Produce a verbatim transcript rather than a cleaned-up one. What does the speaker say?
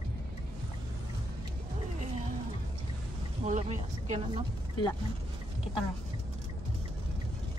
Wala may sakyanan, no? Wala man. Kita na.